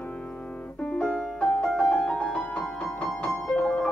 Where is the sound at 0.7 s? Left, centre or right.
Centre.